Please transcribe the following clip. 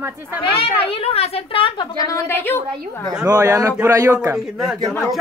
Pero ahí los hacen trampa porque no son de yuca. No, ya no es pura yuca.